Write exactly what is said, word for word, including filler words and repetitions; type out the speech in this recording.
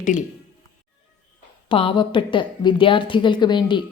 പാവപ്പെട്ട വിദ്യാർത്ഥികൾക്ക് വേണ്ടി.